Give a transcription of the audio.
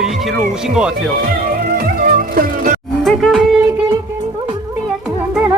이 길로 오신 것 같아요.